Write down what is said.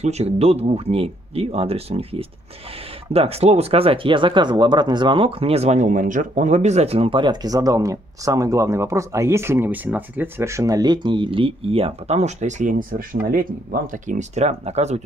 Случаях до 2 дней. И адрес у них есть. Да, к слову сказать, я заказывал обратный звонок, мне звонил менеджер, он в обязательном порядке задал мне самый главный вопрос, а если мне 18 лет, совершеннолетний ли я? Потому что если я несовершеннолетний, вам такие мастера оказывать